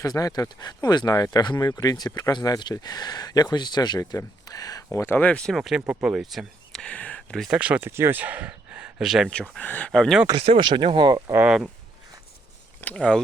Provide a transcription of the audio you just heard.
Ви знаєте, от, ну ви знаєте, ми, українці, прекрасно знаєте, що як хочеться жити. От, але всім, окрім попелиці. Друзі, так що такий ось жемчуг. А в нього красиво, що в нього.